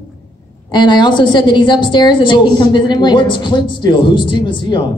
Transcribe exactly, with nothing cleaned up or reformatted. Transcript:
And I also said that he's upstairs and they can come visit him later. What's Clint's deal? Whose team is he on?